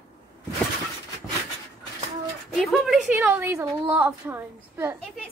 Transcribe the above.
You've probably seen all these a lot of times, but if it's